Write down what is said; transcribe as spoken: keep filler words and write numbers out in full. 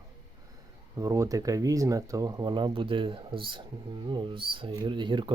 в ротика візьме, то вона буде з, ну, з гір- гіркотою.